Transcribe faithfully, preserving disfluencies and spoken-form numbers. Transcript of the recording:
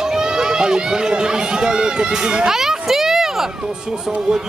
Allez, première demi-finale catégorie. Allez Arthur! Attention, ça envoie du